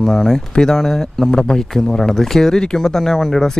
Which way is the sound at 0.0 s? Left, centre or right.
Centre.